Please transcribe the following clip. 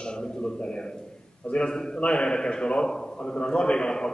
Mit tudott elérni. Azért az nagyon érdekes dolog, amikor a norvég.